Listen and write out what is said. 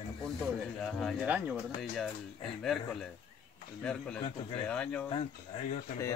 A punto de cumplir año, ¿verdad? Sí, ya el miércoles cumpleaños.